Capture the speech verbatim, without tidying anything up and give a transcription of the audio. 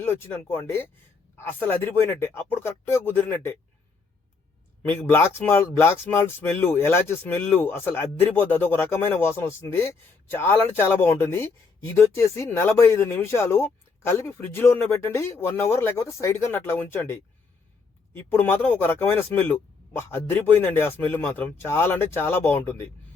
వచ్చింది అనుకోండి, అసలు అదిరిపోయినట్టే, అప్పుడు కరెక్ట్గా కుదిరినట్టే. మీకు black small black small smell, elaichi smell అసలు అదిరిపోద్ది. అదొక రకమైన వాసన వస్తుంది, చాలా అంటే చాలా బాగుంటుంది. ఇది వచ్చేసి నలభై ఐదు నిమిషాలు కలిపి ఫ్రిడ్జ్లో ఉన్న పెట్టండి వన్ అవర్, లేకపోతే సైడ్ కన్నా అట్లా ఉంచండి. ఇప్పుడు మాత్రం ఒక రకమైన స్మెల్ అదిరిపోయిందండి. ఆ స్మెల్ మాత్రం చాలా అంటే చాలా బాగుంటుంది.